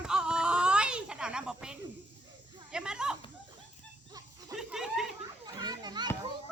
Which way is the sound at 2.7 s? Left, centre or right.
Centre.